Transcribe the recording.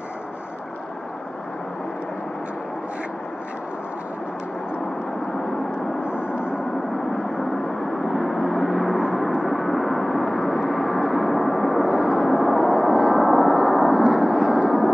(no speech)